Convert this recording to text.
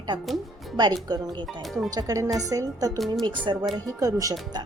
टाकून बारीक करून घेत आहे. तुमच्याकडे नसेल तर तुम्ही मिक्सरवरही करू शकता.